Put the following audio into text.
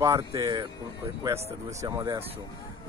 Parte questa dove siamo adesso,